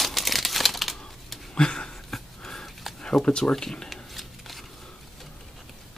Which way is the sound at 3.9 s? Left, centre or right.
Centre.